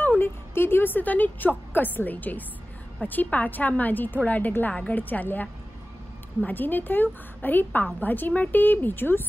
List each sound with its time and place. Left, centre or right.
0.2 s a woman's voice: left